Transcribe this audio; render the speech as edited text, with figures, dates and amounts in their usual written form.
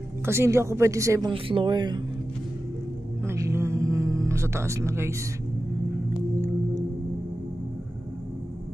Kasi hindi ako pwede sa ibang floor. Ayun, nasa taas na guys.